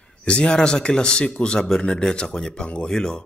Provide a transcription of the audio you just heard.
Ziara za kila siku za Bernadeta kwenye pango hilo.